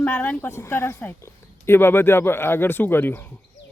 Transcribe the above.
મારવાની કોશિશ કરો સાહેબ. એ બાબતે આપ આગળ શું કર્યું?